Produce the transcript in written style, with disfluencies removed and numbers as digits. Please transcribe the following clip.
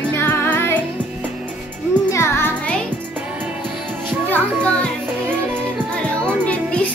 Night, night. Don't gonna be alone in this.